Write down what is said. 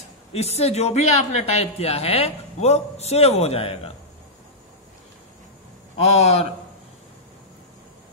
इससे जो भी आपने टाइप किया है वो सेव हो जाएगा। और।